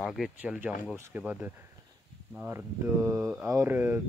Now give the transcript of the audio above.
आगे चल जाऊंगा उसके बाद। और